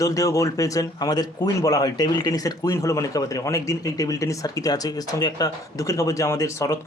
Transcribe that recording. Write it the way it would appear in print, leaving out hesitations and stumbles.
থেকেও গোল্ড পেয়েছেন। আমাদের কুইন বলা হয়, টেবিল টেনিসের কুইন হলো মনিকা বাত্রা। অনেক দিন এই টেবিল টেনিস সার্কিটে আছে। এর সঙ্গে একটা দুঃখের খবর যে আমাদের শরৎ।